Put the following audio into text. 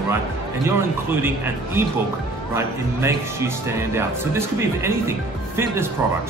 Right? And you're including an ebook, right? It makes you stand out. So this could be anything, fitness products.